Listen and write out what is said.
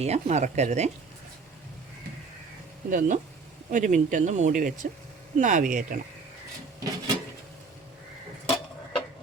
ചെയ്യാൻ മറക്കരുതേ. ഇതൊന്ന് ഒരു മിനിറ്റ് ഒന്ന് മൂടി വെച്ച് ഒന്ന് ആവി കയറ്റണം.